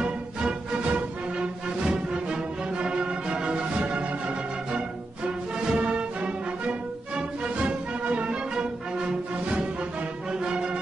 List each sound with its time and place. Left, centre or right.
0.0 s music: centre
5.7 s music: right